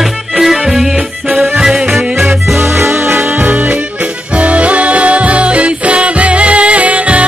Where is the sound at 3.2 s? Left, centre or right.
Right.